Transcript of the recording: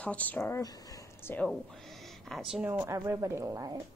Hotstar. So as you know, everybody like.